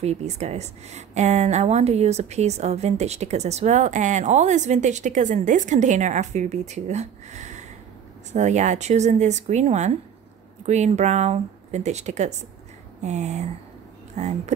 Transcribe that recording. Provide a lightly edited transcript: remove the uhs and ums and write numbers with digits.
Freebies, guys. And I want to use a piece of vintage tickets as well, and all these vintage tickets in this container are freebie too. So yeah, I chosen this green one, green, brown vintage tickets, and I'm putting